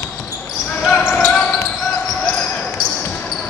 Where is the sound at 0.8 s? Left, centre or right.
Centre.